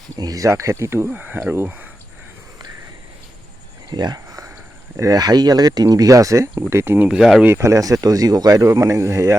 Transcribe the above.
সিঁচা খেতিটো। আৰু এয়া ৰেহাই ইয়ালৈকে 3 বিঘা আছে, গোটেই 3 বিঘা। আৰু এইফালে আছে তজি ককাইদেউৰ, মানে সেয়া।